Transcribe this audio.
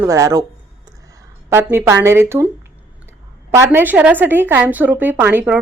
आरोप. बातमी पारनेर येथून. पारनेर शहरासाठी कायमस्वरूपी पाणी पुरवठा.